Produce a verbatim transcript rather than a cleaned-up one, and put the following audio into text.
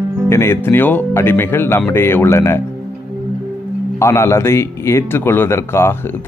என எத்தனையோ அடிமைகள் நம்மிடையே உள்ளன. ஆனால் அதை ஏற்றுக்கொள்வதற்காக.